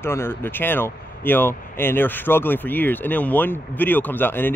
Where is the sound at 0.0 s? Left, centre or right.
Centre.